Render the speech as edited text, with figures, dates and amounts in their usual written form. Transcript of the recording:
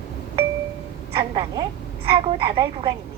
전방에 사고 다발 구간입니다.